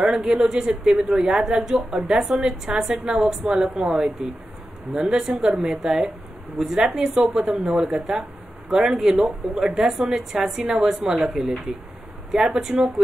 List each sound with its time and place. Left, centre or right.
0.0 s speech: centre
12.3 s speech: centre